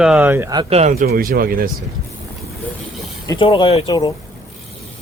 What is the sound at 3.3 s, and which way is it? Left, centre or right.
Speech, left.